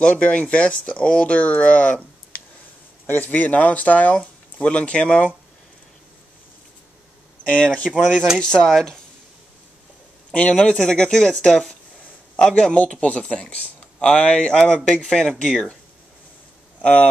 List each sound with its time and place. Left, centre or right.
0.0 s speech: left
3.1 s speech: left
7.4 s speech: centre
10.3 s speech: left
16.8 s speech: left